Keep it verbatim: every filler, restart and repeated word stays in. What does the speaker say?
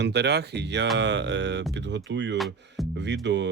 Коментарях, і я е, підготую відео.